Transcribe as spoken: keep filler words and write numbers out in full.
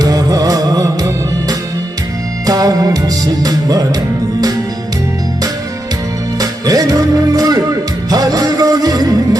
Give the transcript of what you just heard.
당신만이 내 눈물 알고 있는.